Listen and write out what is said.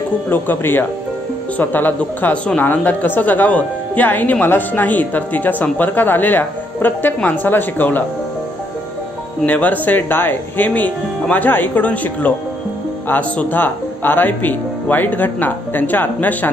खूप लोकप्रिय. स्वतःला दुःख असून आनंदात कसं जगावं हे आईने मलाच नाही तर तिच्या संपर्कात आलेल्या प्रत्येक माणसाला शिकवलं. नेव्हर से डाय हे मी माझ्या आईकडून शिकलो. आजसुद्धा RIP वाईट घटना त्यांच्या आत्म्यास शांती.